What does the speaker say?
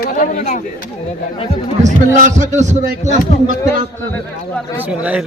বিসমিল্লাহ, সকল সূরা ইখলাস তিনবার তেলাওয়াত করবে।